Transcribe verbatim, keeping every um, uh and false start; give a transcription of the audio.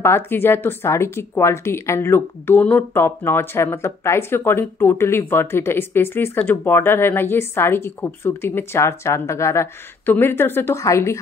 बात की जाए तो साड़ी की quality and look दोनों टॉप नॉच है, मतलब प्राइस के according totally worth it है। स्पेशली इसका जो बॉर्डर है ना, ये साड़ी की खूबसूरती में चार चांद लगा रहा है। तो मेरी तरफ से तो हाईली।